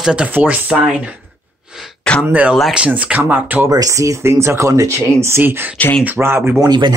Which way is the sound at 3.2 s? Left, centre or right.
Right.